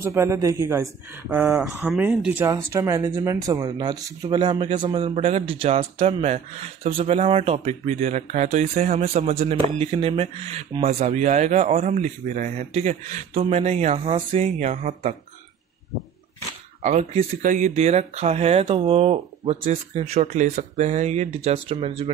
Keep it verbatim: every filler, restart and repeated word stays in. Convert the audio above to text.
सबसे पहले देखिए गाइस, हमें डिजास्टर मैनेजमेंट समझना है, तो सबसे पहले हमें क्या समझना पड़ेगा, डिजास्टर में सबसे पहले हमारा टॉपिक भी दे रखा है, तो इसे हमें समझने में, लिखने में मज़ा भी आएगा और हम लिख भी रहे हैं, ठीक है। तो मैंने यहाँ से यहाँ तक, अगर किसी का ये दे रखा है तो वो बच्चे स्क्रीनशॉट ले सकते हैं, ये डिजास्टर मैनेजमेंट।